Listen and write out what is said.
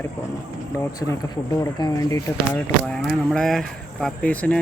പോകുന്നു. ഡോഗ്സിനൊക്കെ ഫുഡ് കൊടുക്കാൻ വേണ്ടിയിട്ട് താഴോട്ട് പോയാണ്. നമ്മുടെ പപ്പീസിന്.